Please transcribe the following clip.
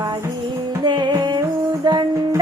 वाहिले उदंड.